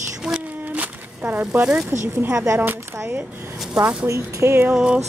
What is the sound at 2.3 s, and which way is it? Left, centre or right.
Speech, right.